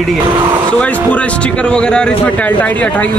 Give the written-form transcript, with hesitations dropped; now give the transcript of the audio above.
है। So guys पूरा sticker वगैरह इसमें टाइल टाइडी हटाई।